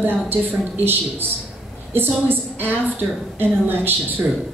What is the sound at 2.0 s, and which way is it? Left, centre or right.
A woman's voice, right.